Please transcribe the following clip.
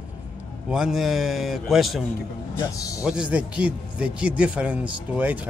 One question. Yes. What is the key difference to 800?